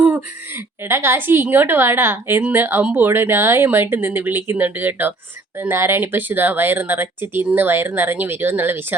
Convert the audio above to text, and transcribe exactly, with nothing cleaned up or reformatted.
എടാ കാശി, ഇങ്ങോട്ട് വാടാ എന്ന് അമ്പോട് ന്യായമായിട്ട് നിന്ന് വിളിക്കുന്നുണ്ട് കേട്ടോ. നാരായണി പശു ദാ വയറ് നിറച്ച് തിന്ന് വയറ് നിറഞ്ഞ് വരുമെന്നുള്ള വിശ്വാസം.